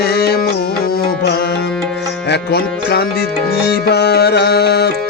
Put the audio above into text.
প্রেমবান। এখন কান্দিবার।